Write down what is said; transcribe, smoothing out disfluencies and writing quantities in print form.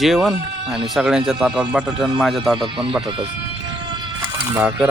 जेवण आणि सगळ्यांच्या ताटात बटाटा आणि माझ्या ताटात पण बटाटाच भाकर.